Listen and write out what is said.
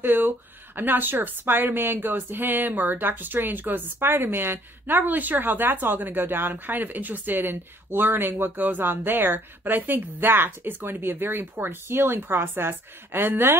Who. I'm not sure if Spider-Man goes to him or Doctor Strange goes to Spider-Man. Not really sure how that's all going to go down. I'm kind of interested in learning what goes on there, but I think that is going to be a very important healing process. And then